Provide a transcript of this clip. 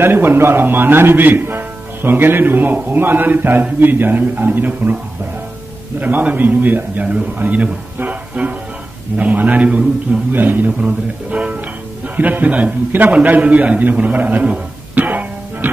Dali kɔni dɔn a la, maa naani bɛ yen, sɔn kɛlen don o ma, o maa naani t'a jugu ye jahanama alijinɛ kɔnɔ abada. N'o tɛ maa bɛɛ b'i jugu ye jahanama kɔnɔ, alijinɛ kɔnɔ, nka maa naani bɛ yen, olu t'u jugu ye alijinɛ kɔnɔ dɛ. Kira tɛ se k'a jugu, kira kɔni t'a jugu ye alijinɛ kɔnɔ, bari Ala t'o kɛ.